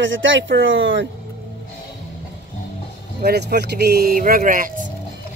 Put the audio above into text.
Has a diaper on. But it's supposed to be Rugrats.